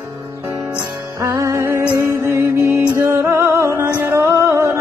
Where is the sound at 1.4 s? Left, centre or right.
Right.